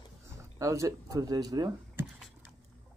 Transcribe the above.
That was it for today's video.